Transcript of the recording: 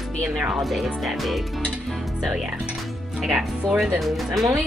Be in there all day. It's that big. So yeah, I got 4 of those. I'm only